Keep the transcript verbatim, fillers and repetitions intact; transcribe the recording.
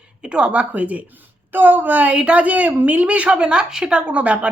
একটু অবাক হয়ে যাই। তো এটা যে মিলমিশ হবে না সেটা কোনো ব্যাপার।